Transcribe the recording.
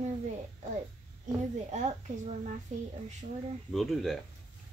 Move it up because where my feet are shorter. We'll do that.